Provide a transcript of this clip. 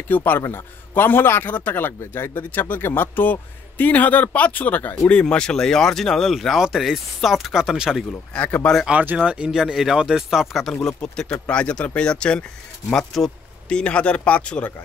কেউ পারবে না, কম হলে 8000 টাকা লাগবে। জাহিদ ভাই দিচ্ছে আপনাদেরকে মাত্র 3500 টাকায়। উড়ি মাশাআল্লাহ, এই অরিজিনাল রাওয়াতের এই সফট কাতান শাড়িগুলো, একেবারে অরিজিনাল ইন্ডিয়ান এই রাওয়াতের সফট কাতানগুলো প্রত্যেকটা প্রাইস আপনারা পেয়ে যাচ্ছেন মাত্র 3500 টাকা।